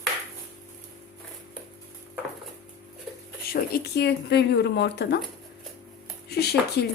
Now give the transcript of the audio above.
Şöyle ikiye bölüyorum ortadan. Şu şekilde.